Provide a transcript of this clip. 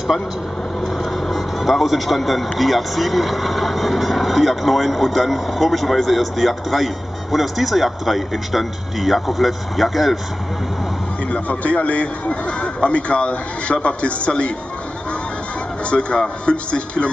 Band. Daraus entstand dann die Jak 7, die Jak 9 und dann komischerweise erst die Jak 3. Und aus dieser Jak 3 entstand die Yakovlev Yak 11. In La Ferté-Alais, Amical Jean-Baptiste Sali, circa 50 Kilometer.